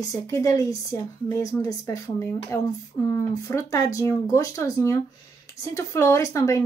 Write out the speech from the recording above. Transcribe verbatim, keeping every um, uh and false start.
Que delícia mesmo desse perfume. É um, um frutadinho gostosinho. Sinto flores também.